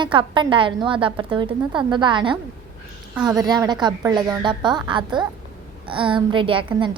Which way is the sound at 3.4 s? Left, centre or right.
Centre.